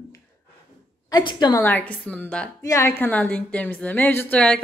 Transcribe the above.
Açıklamalar kısmında diğer kanal linklerimiz de mevcuttur.